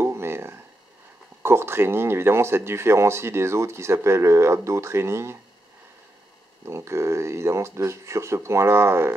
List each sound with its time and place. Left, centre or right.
0.0 s a sound: right
1.4 s speech: right
6.6 s speech: right